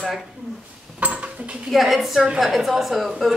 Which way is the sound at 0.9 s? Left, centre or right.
Right.